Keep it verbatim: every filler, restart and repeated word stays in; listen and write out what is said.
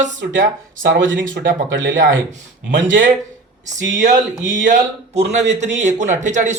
सुट्ट्या सार्वजनिक सुट्ट्या पकडलेल्या आहेत. म्हणजे C L, E L, पूर्णवेतनी एकूण अठ्ठेचाळीस.